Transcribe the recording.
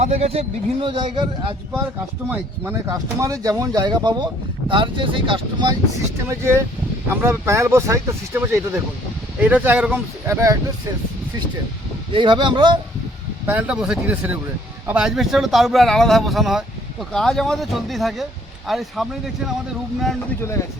আমাদের কাছে বিভিন্ন জায়গার as per customise, মানে কাস্টমারের যেমন জায়গা পাবো তার যে সেই কাস্টমাইজ সিস্টেমে যে আমরা প্যানেল বসাই, তো সিস্টেম হচ্ছে এটা দেখুন, এইটা হচ্ছে একরকম একটা একটা সিস্টেম। এইভাবে আমরা প্যানেলটা বসাই টিনের সেটের উপরে। আবার অ্যাজবেস্টার হলে তার উপরে আর আলাদা বসানো হয়। তো কাজ আমাদের চলতেই থাকে। আর এই সামনেই দেখছেন আমাদের রূপনারায়ণ নদী চলে গেছে।